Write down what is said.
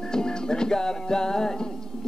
And we gotta die.